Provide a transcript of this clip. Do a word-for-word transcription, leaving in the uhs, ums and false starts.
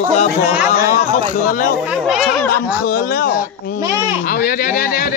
ครับผมเขาเขินแล้วช่างดำเขินแล้ว แม่ เอาเดี๋ยวเดี๋ยวเดี๋ยวเดี๋ยว